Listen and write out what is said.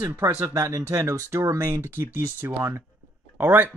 It's impressive that Nintendo still remained to keep these two on. Alright,